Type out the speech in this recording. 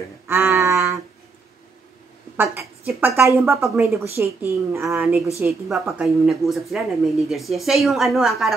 Pagka yun ba, pag may negotiating ba, pagka yung nag-uusap sila, na may leader siya, siya yung ano, ang